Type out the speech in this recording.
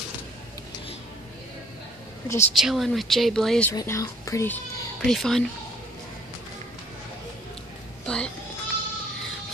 We're just chilling with Jay Blaze right now. Pretty fun. But.